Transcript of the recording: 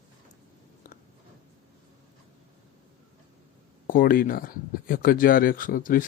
Kodinar 1130.